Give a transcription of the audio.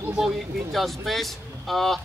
Klubový víťaz Pes a.